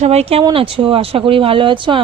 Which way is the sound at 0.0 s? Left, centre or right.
Right.